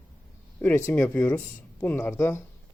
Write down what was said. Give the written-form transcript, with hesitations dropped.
Üretim yapıyoruz. Bunlar da.